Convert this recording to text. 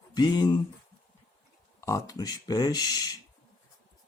1065.